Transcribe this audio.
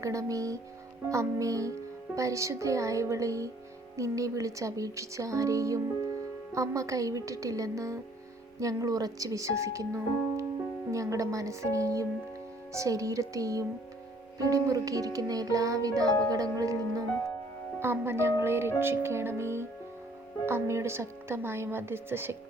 ണമേ. അമ്മേ, പരിശുദ്ധയായവളെ, നിന്നെ വിളിച്ചപേക്ഷിച്ച ആരെയും അമ്മ കൈവിട്ടിട്ടില്ലെന്ന് ഞങ്ങൾ ഉറച്ചു വിശ്വസിക്കുന്നു. ഞങ്ങളുടെ മനസ്സിനെയും ശരീരത്തെയും പിടിമുറുക്കിയിരിക്കുന്ന എല്ലാവിധ അപകടങ്ങളിൽ നിന്നും അമ്മ ഞങ്ങളെ രക്ഷിക്കണമേ. അമ്മയുടെ ശക്തമായ മധ്യസ്ഥ ശക്തി.